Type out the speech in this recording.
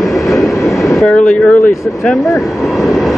Fairly early September.